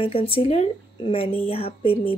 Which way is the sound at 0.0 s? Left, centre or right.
Left.